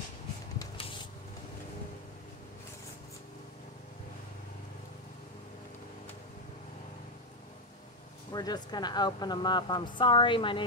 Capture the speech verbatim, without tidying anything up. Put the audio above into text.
We're just gonna open them up. I'm sorry, my name.